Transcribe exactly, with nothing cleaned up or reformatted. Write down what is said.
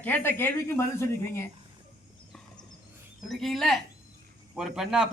கேட்ட கேள்விக்கும் பதில் சொல்லிருக்கீங்க, சொல்லிருக்கீங்களே. ஒரு பெண்ணா.